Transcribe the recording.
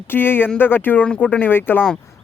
கட்சியை எந்த கட்சியுடன் கூட்டணி வைக்கலாம்?